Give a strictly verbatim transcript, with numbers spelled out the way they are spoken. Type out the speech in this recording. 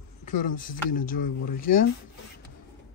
Ko'rimsizgina joy bor ekan.